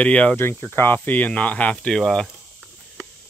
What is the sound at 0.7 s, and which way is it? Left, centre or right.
Speech, left.